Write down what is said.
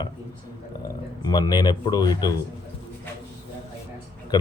నేను ఎప్పుడు ఇటు ఇక్కడ.